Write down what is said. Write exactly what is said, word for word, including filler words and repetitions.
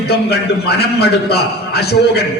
യുദ്ധം കണ്ട് മനം മടുത്ത അശോകൻ.